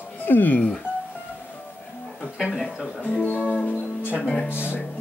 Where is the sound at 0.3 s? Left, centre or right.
Left.